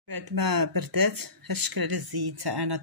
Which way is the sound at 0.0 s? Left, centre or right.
Right.